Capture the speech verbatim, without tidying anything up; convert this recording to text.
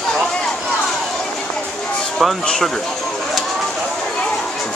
Spun sugar.